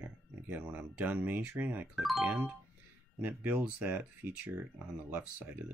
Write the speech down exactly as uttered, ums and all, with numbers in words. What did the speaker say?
Again, when I'm done measuring, I click End, and it builds that feature on the left side of the